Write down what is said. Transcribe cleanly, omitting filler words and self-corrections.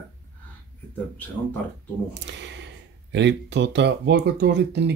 Että se on tarttunut. Eli voiko tuo sitten